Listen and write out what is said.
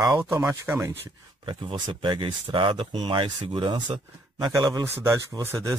Automaticamente, para que você pegue a estrada com mais segurança naquela velocidade que você deseja.